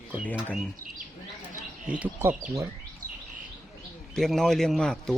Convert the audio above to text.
ก็เลี้ยงกัน มีทุกครอบครัว เลี้ยงน้อยเลี้ยงมากตัว